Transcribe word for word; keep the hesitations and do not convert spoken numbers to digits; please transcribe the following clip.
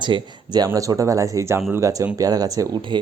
আছে যে আমরা ছোটোবেলায় সেই জামরুল গাছে এবং পেয়ারা গাছে উঠে।